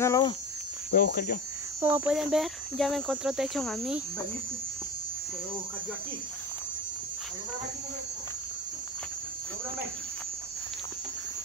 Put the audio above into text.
Voy a buscar yo. Como pueden ver, ya me encontró Techon a mí. Venite. Voy a buscar yo aquí. Alúmbrame aquí, mujer. Alúmbrame.